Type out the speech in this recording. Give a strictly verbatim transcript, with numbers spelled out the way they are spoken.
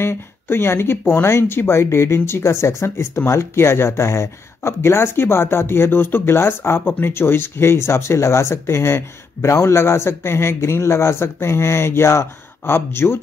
तो यानी कि पौना इंची बाई डेढ़ इंची का सेक्शन इस्तेमाल किया जाता है। अब गिलास की बात आती है दोस्तों, गिलास आप अपने चॉइस के हिसाब से लगा सकते हैं, ब्राउन लगा सकते हैं, ग्रीन लगा सकते हैं, या आप जो।